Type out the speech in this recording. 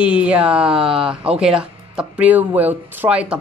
呀，OK 啦，W will try.